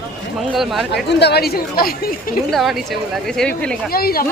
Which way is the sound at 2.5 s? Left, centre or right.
Centre.